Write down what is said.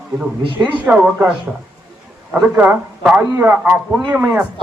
ಇದು ವಿಶೇಷ ಅವಕಾಶ. ಅದಕ್ಕ ತಾಯಿಯ ಆ ಪುಣ್ಯಮಯ.